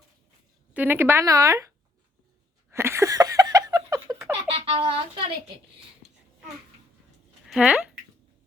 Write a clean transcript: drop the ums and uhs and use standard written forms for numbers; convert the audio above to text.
তুই নাকি বানর? হ্যাঁ।